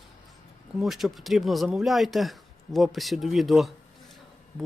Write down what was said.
Кому що потрібно, замовляйте. В описі до відео.